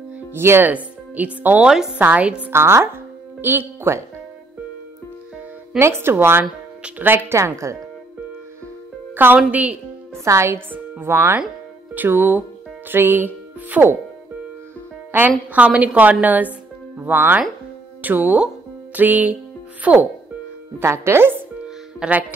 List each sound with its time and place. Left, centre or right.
0.3 s speech: right
0.7 s speech: right
2.2 s a woman's voice: centre
2.5 s speech: right
5.8 s speech: right
7.3 s a woman's voice: right
9.1 s a woman's voice: right
10.2 s a woman's voice: right
10.7 s speech: right
11.9 s speech: right
15.1 s a woman's voice: right
20.8 s speech: right
22.0 s music: centre